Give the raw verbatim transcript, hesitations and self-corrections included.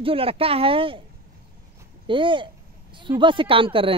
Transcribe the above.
जो लड़का है ये सुबह से काम कर रहे हैं।